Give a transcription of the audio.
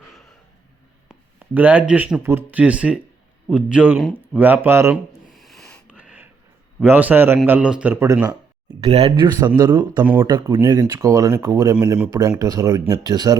Graduation పూర్తి చేసి ఉద్యోగం, వ్యాపారం, వ్యవసాయ రంగాల్లో స్థిరపడిన గ్రాడ్యుయేట్స్ అందరూ తమ ఓటు హక్కు వినియోగించుకోవాలని కొవ్వూరు ఎమ్మెల్యే ముప్పిడి వెంకటేశ్వరరావు విజ్ఞప్తి చేశారు.